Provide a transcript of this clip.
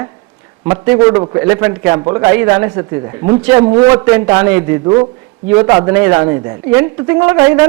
Mattigodu elephant camp ಒಳಗೆ 5 ಆನೆ ಸತ್ತಿದೆ. ಮುಂಚೆ 38 ಆನೆ ಇದ್ದಿದ್ದು ಇವತ್ತು 15 ಆನೆ ಇದೆ. 8 ತಿಂಗಳಿಗೆ 5 ಆನೆ.